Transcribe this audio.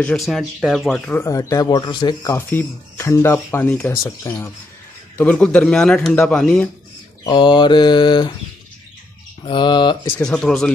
से tap water से काफ़ी ठंडा पानी कह सकते हैं आप। तो बिल्कुल दरमियाना ठंडा पानी है और इसके साथ थोड़ा सा।